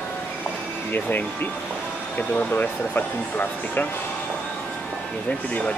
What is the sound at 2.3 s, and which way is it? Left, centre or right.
Speech, left.